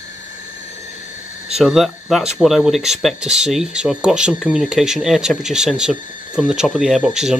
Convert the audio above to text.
So that's what I would expect to see. So I've got some communication, air temperature sensor from the top of the airbox is